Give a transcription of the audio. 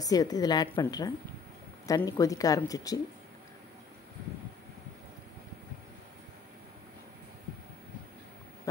அரிசியை வந்து இதில் ஆட் பண்ணுறேன். தண்ணி கொதிக்க ஆரம்பிச்சிச்சு.